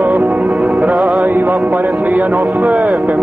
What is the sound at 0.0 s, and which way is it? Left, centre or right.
Music, right.